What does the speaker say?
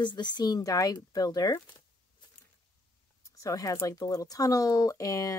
This is the scene die builder. So it has like the little tunnel and